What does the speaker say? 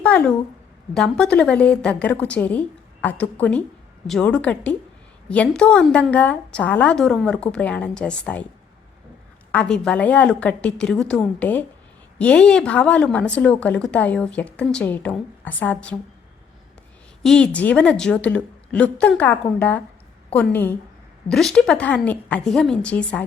దీపాలు దంపతుల వలె దగ్గరకు చేరి అతుక్కుని జోడు కట్టి ఎంతో అందంగా చాలా దూరం వరకు ప్రయాణం చేస్తాయి. అవి వలయాలు కట్టి తిరుగుతూ ఉంటే ఏ ఏ భావాలు మనసులో కలుగుతాయో వ్యక్తం చేయటం అసాధ్యం. ఈ జీవన జ్యోతులు లుప్తం కాకుండా కొన్ని దృష్టిపథాన్ని అధిగమించి సాగి.